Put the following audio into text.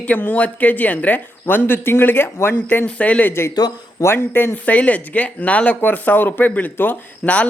30 kg ಅಂದರೆ ಒಂದು ತಿಂಗಳಿಗೆ 110 ಸೈಲೇಜ್ ಆಯಿತು. 110 ಸೈಲೇಜ್ಗೆ 4,500 ರೂಪಾಯಿ ಬೀಳ್ತು.